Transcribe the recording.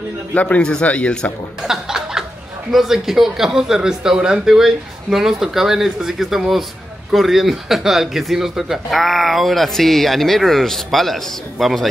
La princesa y el sapo. Nos equivocamos de restaurante, güey. No nos tocaba en este, así que estamos corriendo al que sí nos toca. Ahora sí, Animators Palace. Vamos ahí.